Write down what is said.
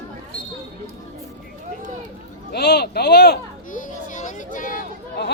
나와!